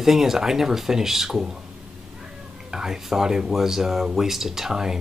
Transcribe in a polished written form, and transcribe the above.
The thing is, I never finished school. I thought it was a waste of time.